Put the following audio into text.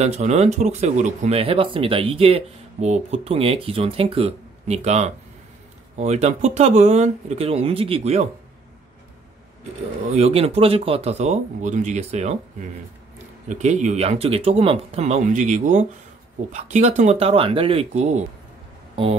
저는 초록색으로 구매해봤습니다. 이게 뭐 보통의 기존 탱크니까 일단 포탑은 이렇게 좀 움직이고요. 여기는 부러질 것 같아서 못 움직이겠어요. 이렇게 이 양쪽에 조그만 포탑만 움직이고, 뭐 바퀴 같은 건 따로 안 달려 있고.